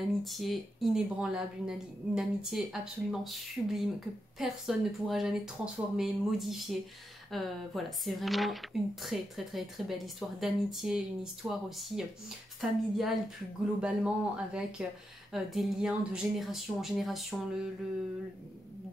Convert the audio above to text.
Amitié inébranlable, une amitié absolument sublime que personne ne pourra jamais transformer, modifier. Voilà, c'est vraiment une très très très très belle histoire d'amitié, une histoire aussi familiale plus globalement, avec des liens de génération en génération,